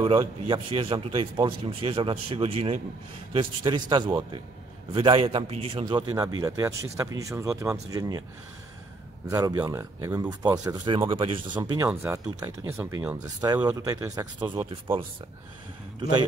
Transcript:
Euro, ja przyjeżdżam tutaj z Polski, przyjeżdżam na 3 godziny, to jest 400 zł. Wydaję tam 50 zł na bilet, to ja 350 zł mam codziennie zarobione. Jakbym był w Polsce, to wtedy mogę powiedzieć, że to są pieniądze, a tutaj to nie są pieniądze. 100 euro tutaj to jest jak 100 zł w Polsce. Tutaj.